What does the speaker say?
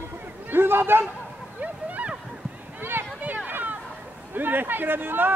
Una, den! Du rekker den, Una!